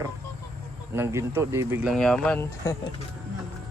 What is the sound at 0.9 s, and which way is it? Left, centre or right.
Speech, centre.